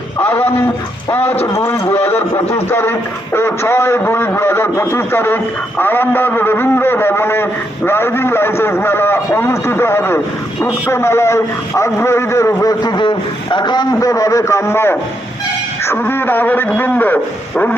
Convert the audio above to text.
আগামী 5/2/2025 তারিখ ও 6/2/2025 তারিখ আরামবাগ রবীন্দ্র ভবনে ড্রাইভিং লাইসেন্স মেলা অনুষ্ঠিত হবে। উক্ত মেলায় আগ্রহীদের উপস্থিতি একান্তভাবে কাম্য। সুধী নাগরিকবৃন্দ।